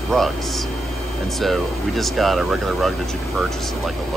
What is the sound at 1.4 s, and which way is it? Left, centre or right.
Speech, centre.